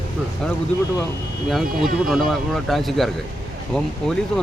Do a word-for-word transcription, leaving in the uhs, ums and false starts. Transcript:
അങ്ങനെ ബുദ്ധിമുട്ട് ഞങ്ങൾക്ക് ബുദ്ധിമുട്ടുണ്ട് ഇവിടെ ടാക്സിക്കാർക്ക്. അപ്പം പോലീസ്.